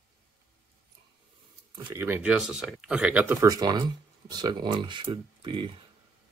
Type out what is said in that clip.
Okay, give me just a second. Okay, got the first one in. The second one should be.